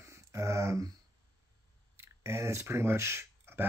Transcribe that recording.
And it's pretty much a